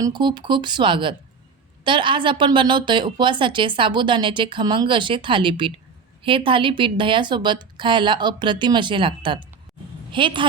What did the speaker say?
खूप खूप स्वागत. तर आज आपण बनवतोय उपवासाचे साबुदाण्याचे खमंग असे थालीपीठ. हे थालीपीठ दह्यासोबत खायला अप्रतिम असे लागतात. हे.